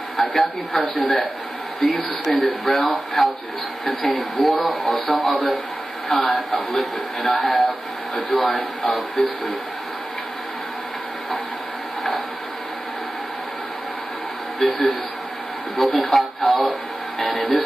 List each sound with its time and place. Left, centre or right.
0.2 s speech: centre
1.8 s speech: centre
2.2 s speech: centre
8.8 s speech: centre
14.6 s speech: centre